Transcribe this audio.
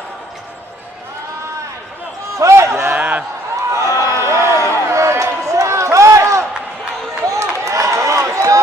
Yeah.